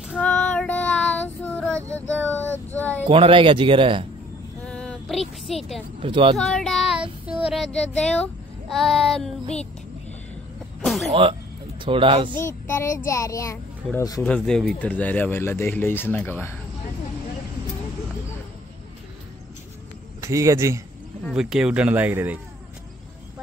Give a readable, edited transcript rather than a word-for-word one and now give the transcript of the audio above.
थोड़ा सूरज देव जाए। कौन रह गया जिगर है? परीक्षित। फिर तो आज थोड़ा सूरज देव थोड़ा भीतर जा रहा। थोड़ा सूरज देव भीतर जा रहा भाई, देख ले इसने कहा। ठीक है जी, वो के उड़न लाग रहे देख।